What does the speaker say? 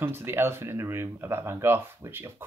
Come to the elephant in the room about Van Gogh, which of